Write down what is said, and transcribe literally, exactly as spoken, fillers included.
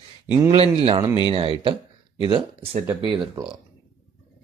ഇംഗ്ലണ്ടിലാണ് മെയിനായിട്ട് ഇത് സെറ്റപ്പ് ചെയ്തിട്ടുള്ളത്.